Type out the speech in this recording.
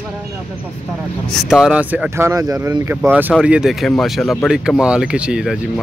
17 से 18 जानवर इनके पास है। और ये देखें माशाल्लाह बड़ी कमाल की चीज़ है जी।